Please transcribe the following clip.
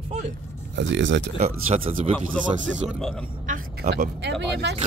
Voll. Also ihr seid, Schatz, also wirklich, das sagst du so. Ach, aber ihr weißt